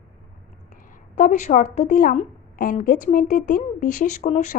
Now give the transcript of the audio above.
তবে শর্ত দিলাম, এনগেজমেন্টের দিন বিশেষ কোনো।